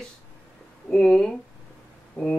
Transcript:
1, 1.